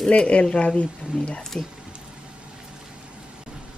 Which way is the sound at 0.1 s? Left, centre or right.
Left.